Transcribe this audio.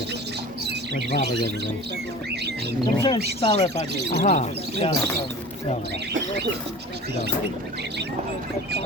Po dwa będziemy. No przecież całe, panie. Aha, dobra. Dobra. Dobra.